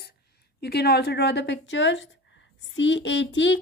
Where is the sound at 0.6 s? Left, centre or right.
Left.